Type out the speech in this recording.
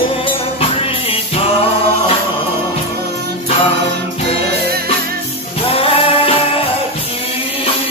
Every tongue confess that.